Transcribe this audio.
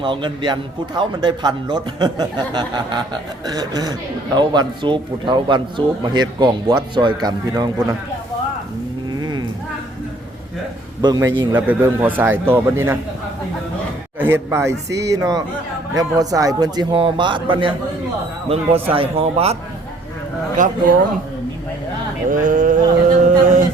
เอาเงินเดือนผู้เฒ่ามันได้พันรถ ผู้เฒ่าบ้านสูบ ผู้เฒ่าบ้านสูบ มาเฮ็ดกองบวชซอยกันพี่น้องพุ้นนะ เบิ่งแม่ญิงแล้วไปเบิ่งพ่อสายต่อบัดนี้นะ ก็เฮ็ดบายศรีเนาะ แล้วพ่อสายเพิ่นสิห่อบาตรบัดเนี้ย เบิ่งพ่อสายห่อบาตร ครับผม